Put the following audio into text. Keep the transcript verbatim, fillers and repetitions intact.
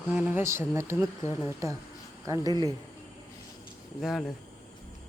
അങ്ങനെ വിശന്നിട്ട് നിൽക്കുകയാണ് കേട്ടോ. കണ്ടില്ലേ, ഇതാണ്.